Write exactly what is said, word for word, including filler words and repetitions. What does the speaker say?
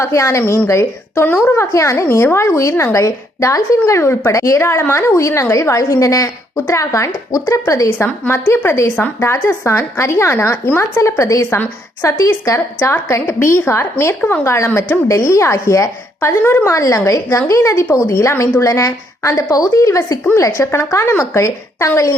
வகையான மீன்கள், தொண்ணூறு வகையான நீர்வாழ் உயிரினங்கள், டால்பின்கள் உள்பட ஏராளமான உயிரினங்கள் வாழ்கின்றன. உத்தராகண்ட், உத்தரப்பிரதேசம், மத்திய பிரதேசம், ராஜஸ்தான், ஹரியானா, இமாச்சல பிரதேசம், சத்தீஸ்கர், ஜார்க்கண்ட், பீகார், மேற்கு வங்காளம் மற்றும் டெல்லி ஆகிய பதினோரு மாநிலங்கள் கங்கை நதி பகுதியில் அமைந்துள்ளன. அந்த பகுதியில் வசிக்கும் லட்சக்கணக்கான மக்கள் தங்களின்